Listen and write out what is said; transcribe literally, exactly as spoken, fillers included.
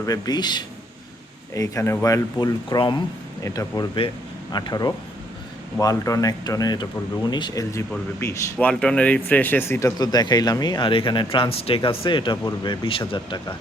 বিশ। এইখানে ওয়ার্লপুল ক্রম, এটা পড়বে আঠারো। ওয়ালটন এক টনের, এটা পড়বে উনিশ। এলজি পড়বে বিশ। ওয়ালটনের এই ফ্রেশ এসিটা তো দেখাইলামই। আর এখানে ট্রান্সটেক আছে, এটা পড়বে বিশ হাজার টাকা।